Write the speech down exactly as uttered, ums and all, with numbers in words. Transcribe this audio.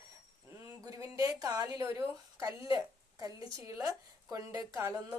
ഗുരുവിന്റെ കാലിലൊരു കല്ല് കല്ല് ചീള് കൊണ്ട് കാലൊന്ന്.